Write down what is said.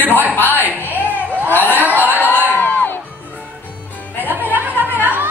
รียบร้อยไป ต่อเลยครับต่อเลยต่อเลย ไปแล้วไปแล้วไปแล้วไปแล้ว